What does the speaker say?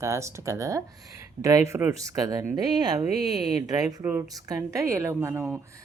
Cost కదా, dry fruits కదండి అవి. డ్రై ఫ్రూట్స్ కంటే ఇలా మనం.